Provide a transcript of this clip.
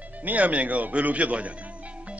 နင့်အမြင်ကဘယ်လိုဖြစ်သွားကြလဲ။